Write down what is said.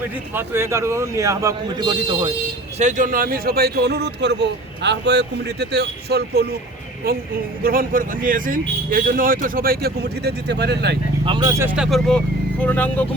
Committee মাত্র 11 জন নিয়ে আহ্বায়ক কমিটি গঠিত হয়। সেই জন্য আমি সবাইকে অনুরোধ করব, আহ্বায়ক কমিটিতে স্বল্প লোক গ্রহণ করে নিয়েছেন, এই জন্য হয়তো সবাইকে কমিটিতে দিতে পারেন নাই। আমরা চেষ্টা করব পূর্ণাঙ্গ।